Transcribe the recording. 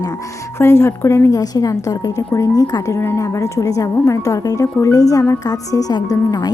না। ফলে ঝট করে আমি গ্যাসে তরকারিটা করে নিয়ে কাঠের উনানে আবারও চলে যাব। মানে তরকারিটা করলেই যে আমার কাজ শেষ একদমই নয়।